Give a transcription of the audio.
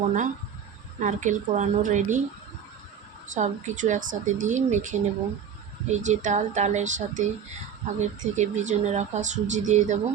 না। নারকেল কোড়ানো রেডি। সব কিছু একসাথে দিয়ে মেখে নেব। এই যে তালের সাথে আগের থেকে ভিজানো রাখা সুজি দিয়ে দেবো।